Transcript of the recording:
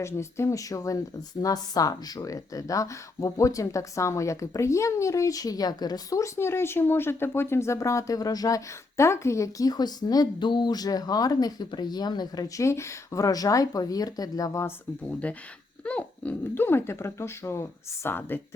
З тим, що ви насаджуєте. Да? Бо потім так само, як і приємні речі, як і ресурсні речі можете потім забрати врожай, так і якихось не дуже гарних і приємних речей врожай, повірте, для вас буде. Ну, думайте про те, що садите.